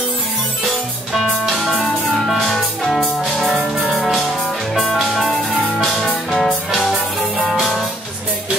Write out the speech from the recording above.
Just can't get.